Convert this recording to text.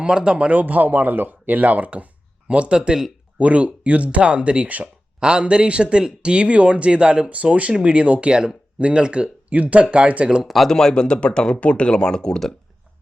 സമ്മർദ്ദ മനോഭാവമാണല്ലോ എല്ലാവർക്കും. മൊത്തത്തിൽ ഒരു യുദ്ധ അന്തരീക്ഷം. ആ അന്തരീക്ഷത്തിൽ TV on ചെയ്താലും സോഷ്യൽ മീഡിയ നോക്കിയാലും നിങ്ങൾക്ക് യുദ്ധക്കാഴ്ചകളും അതുമായി ബന്ധപ്പെട്ട റിപ്പോർട്ടുകളുമാണ് കൂടുതൽ.